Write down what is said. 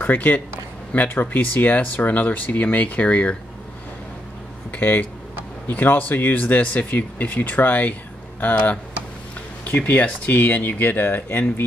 Cricket, Metro PCS, or another CDMA carrier. Okay, you can also use this if you try QPST and you get a NV